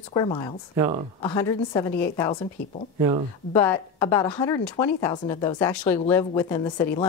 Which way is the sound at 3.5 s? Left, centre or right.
Centre.